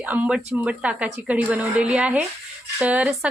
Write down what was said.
आंबट चिंबट ताकाची कढी बनवलेली आहे. तर.